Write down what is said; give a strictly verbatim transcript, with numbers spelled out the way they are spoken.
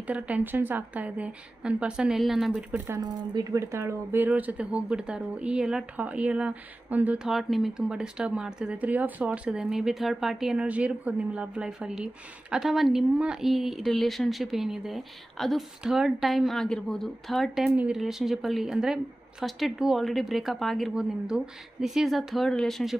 ಥರ ಟೆನ್ಷನ್ಸ್ ಆಗ್ತಾ ಇದೆ. ನನ್ನ ಪರ್ಸನ್ ಎಲ್ಲಿ ನನ್ನ ಬಿಟ್ಬಿಡ್ತಾನೋ, ಬಿಟ್ಬಿಡ್ತಾಳೋ, ಬೇರೆಯವ್ರ ಜೊತೆ ಹೋಗ್ಬಿಡ್ತಾರೋ, ಈ ಎಲ್ಲ ಥಾ ಈ ಎಲ್ಲ ಒಂದು ಥಾಟ್ ನಿಮಗೆ ತುಂಬ ಡಿಸ್ಟರ್ಬ್ ಮಾಡ್ತಿದೆ. ತ್ರೀ ಆಫ್ ಸಾರ್ಡ್ಸ್ ಇದೆ. May be third party energy ಇರ್ಬೋದು ನಿಮ್ಮ ಲವ್ ಲೈಫಲ್ಲಿ, ಅಥವಾ ನಿಮ್ಮ ಈ ರಿಲೇಷನ್ಶಿಪ್ ಏನಿದೆ ಅದು ಥರ್ಡ್ ಟೈಮ್ ಆಗಿರ್ಬೋದು. ಥರ್ಡ್ ಟೈಮ್ ನೀವು ಈ ರಿಲೇಷನ್ಶಿಪ್ಪಲ್ಲಿ, ಅಂದರೆ first two already breakup ಆಗಿರ್ಬೋದು ನಿಮ್ಮದು. This is the third relationship.